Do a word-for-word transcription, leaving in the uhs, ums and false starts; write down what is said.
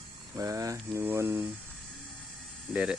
Wah, nyuwun nderek.